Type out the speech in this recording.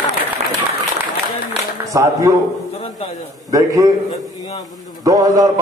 साथियों देखिए, 2000।